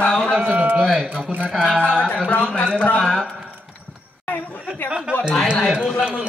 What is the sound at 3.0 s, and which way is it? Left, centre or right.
Speech, centre.